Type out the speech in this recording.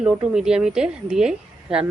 Low to medium হিটে দিয়েই রান্না।